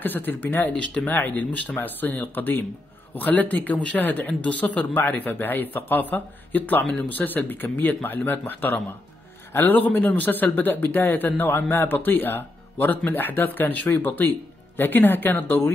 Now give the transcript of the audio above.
عكست البناء الاجتماعي للمجتمع الصيني القديم، وخلتني كمشاهد عنده صفر معرفة بهاي الثقافة يطلع من المسلسل بكمية معلومات محترمة. على الرغم أن المسلسل بدأ بداية نوعا ما بطيئة ورتم الأحداث كان شوي بطيء، لكنها كانت ضرورية.